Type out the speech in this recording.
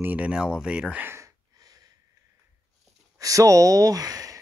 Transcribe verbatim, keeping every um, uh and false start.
Need an elevator. So,